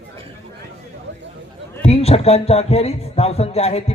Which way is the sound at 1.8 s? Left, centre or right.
Left.